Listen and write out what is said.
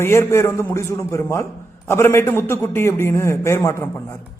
இயற்பெயர் வந்து முடிசூடும் பெருமாள். அப்புறமேட்டு முத்துக்குட்டி அப்படின்னு பெயர் மாற்றம் பண்ணார்.